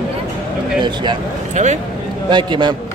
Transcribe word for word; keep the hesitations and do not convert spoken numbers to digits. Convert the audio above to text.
Okay. Yes, yeah. Have it? Thank you, ma'am.